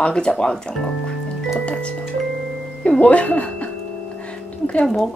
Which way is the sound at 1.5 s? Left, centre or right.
Left.